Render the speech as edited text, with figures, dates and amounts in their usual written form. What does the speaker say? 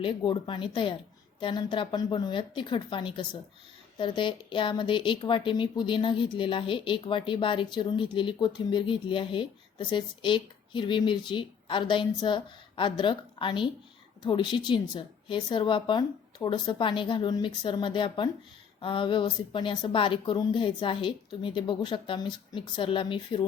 गोड पाणी तयार. त्यानंतर आपण बनवूयात तिखट पाणी कसं. तर ते यामध्ये एक वाटी मी पुदिना घेतलेला आहे, एक वाटी बारीक चिरून घेतलेली कोथिंबीर घेतली आहे, तसेच एक हिरवी मिरची, अर्धा इंच अद्रक आणि थोडीशी चिंच. हे सर्व आपण थोडंसं पाणी घालून मिक्सरमध्ये आपण व्यवस्थितपणे असं बारीक करून घ्यायचं आहे. तुम्ही ते बघू शकता, मिक्सरला मी फिरवून.